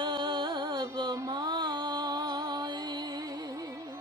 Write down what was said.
Lava mai.